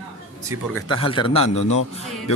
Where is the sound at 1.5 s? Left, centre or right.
Left.